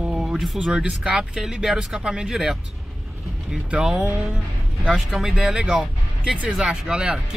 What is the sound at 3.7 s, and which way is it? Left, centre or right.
Speech, centre.